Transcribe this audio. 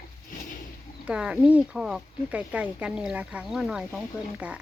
ก็มีคอกอยู่ใกล้ๆกันนี่ล่ะค่ะงัวน้อยของเพิ่นกะ